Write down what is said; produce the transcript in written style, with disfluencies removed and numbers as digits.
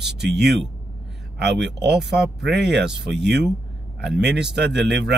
To you. I will offer prayers for you and minister deliverance.